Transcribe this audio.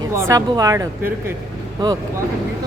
సబ్బు వాడొద్దు. పెరుగు అయితే. ఓకే. వాటి మిగతా.